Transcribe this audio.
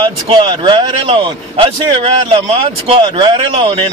Squad right along. I see a Rattler Mod Squad right along in.